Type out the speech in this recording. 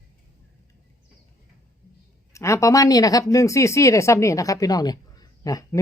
ประมาณนี้นะครับ1 ซีซีได้ซ้ำนี่นะครับ พี่น้องเนี่ย นะ